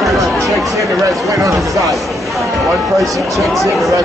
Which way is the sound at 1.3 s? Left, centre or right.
Right.